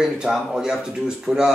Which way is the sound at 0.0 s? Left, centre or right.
Centre.